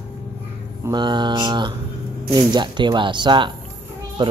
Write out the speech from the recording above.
Menginjak dewasa.